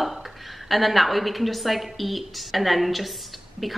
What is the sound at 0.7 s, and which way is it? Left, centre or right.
Speech, centre.